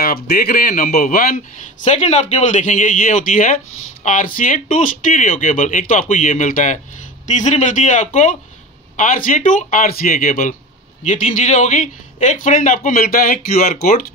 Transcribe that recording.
आप देख रहे हैं नंबर 1। सेकंड आप केबल देखेंगे, ये होती है RCA to stereo cable, एक तो आपको ये मिलता है। तीसरी मिलती है आपको RCA to RCA cable. ये तीन चीजें होगी। एक फ्रेंड आपको मिलता है QR code.